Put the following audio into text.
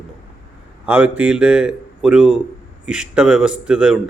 ആ വ്യക്തിയുടെ ഒരു ഇഷ്ട വ്യവസ്ഥിതയുണ്ട്.